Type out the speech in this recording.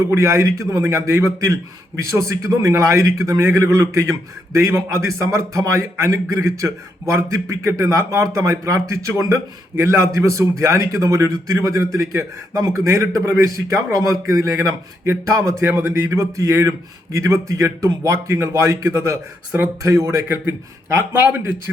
കൂടി ആയിരിക്കുന്നുവെന്ന് ഞാൻ ദൈവത്തിൽ വിശ്വസിക്കുന്നു. നിങ്ങളായിരിക്കുന്ന മേഖലകളിലൊക്കെയും ദൈവം അതിസമർത്ഥമായി അനുഗ്രഹിച്ച് വർദ്ധിപ്പിക്കട്ടെ എന്ന് ആത്മാർത്ഥമായി പ്രാർത്ഥിച്ചുകൊണ്ട് എല്ലാ ദിവസവും ധ്യാനിക്കുന്ന പോലെ ഒരു തിരുവചനത്തിലേക്ക് നമുക്ക് നേരിട്ട് പ്രവേശിക്കാം. റോമർക്ക് ലേഖനം 8-ാം അധ്യായം അതിന്റെ 27ഉം 28ഉം വാക്യങ്ങൾ വായിക്കുന്നത് ശ്രദ്ധയോടെ കേൾപ്പിൻ. ആത്മാവിന്റെ